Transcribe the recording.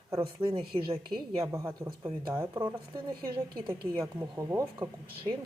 Рослини-хижаки. Я багато розповідаю про рослини-хижаки, такі як мухоловка, кувшин.